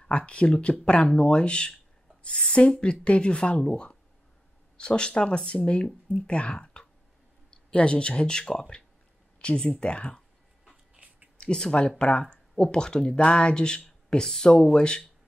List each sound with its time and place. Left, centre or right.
0.0 s speech: left
11.3 s speech: centre
14.1 s speech: centre